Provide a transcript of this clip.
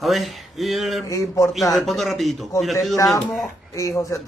A ver, Importante. Y respondo rapidito. Mira, estoy durmiendo. Contestamos y José.